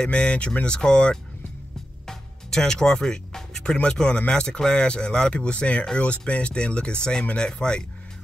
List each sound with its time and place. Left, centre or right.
0.0 s speech: left
2.0 s music: centre
3.9 s speech: centre